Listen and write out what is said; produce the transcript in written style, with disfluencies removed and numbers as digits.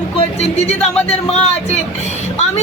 করছেন। দিদি তো আমাদের মা আছে। আমি।